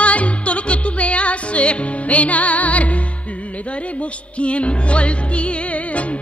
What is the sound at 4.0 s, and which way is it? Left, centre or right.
Music, left.